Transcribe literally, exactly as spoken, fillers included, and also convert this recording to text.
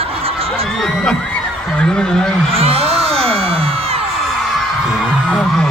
ปล่อยขึ้นมาเลย โอ้โห